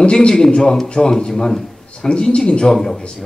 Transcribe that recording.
상징적인 조항이지만 상징적인 조항이라고 했어요.